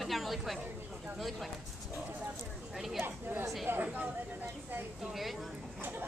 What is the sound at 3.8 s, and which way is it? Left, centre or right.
Speech, right.